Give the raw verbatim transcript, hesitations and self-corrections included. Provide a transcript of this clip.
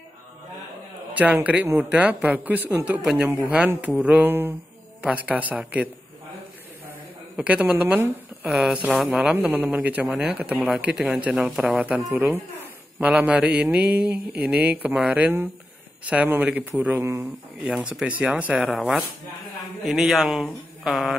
Jangkrik muda bagus untuk penyembuhan burung pasca sakit. Oke teman-teman, eh, selamat malam teman-teman Kicaumania. Ketemu lagi dengan channel perawatan burung. Malam hari ini, ini kemarin saya memiliki burung yang spesial, saya rawat. Ini yang eh,